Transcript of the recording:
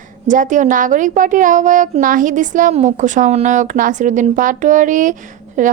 জাতীয় নাগরিক পার্টির আহ্বায়ক নাহিদ ইসলাম, মুখ্য সমন্বয়ক নাসিরুদ্দিন পাটোয়ারী।